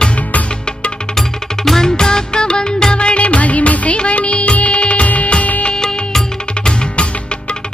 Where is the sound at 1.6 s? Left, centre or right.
Centre; by 5.3 s left.